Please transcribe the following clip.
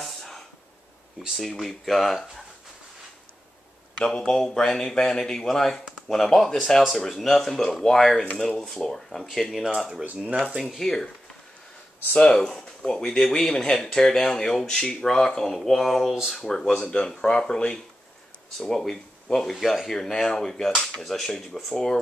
You see we've got double bowl, brand new vanity. When I bought this house, there was nothing but a wire in the middle of the floor. I'm kidding you not, there was nothing here. So what we did, we even had to tear down the old sheetrock on the walls where it wasn't done properly. So what we've got here now, we've got, as I showed you before,